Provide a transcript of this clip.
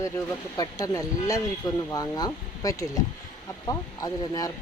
രൂപക്ക് പെട്ടെന്ന് എല്ലാവർക്കും ഒന്നും വാങ്ങാൻ പറ്റില്ല. അപ്പോൾ അതിൽ നേർ.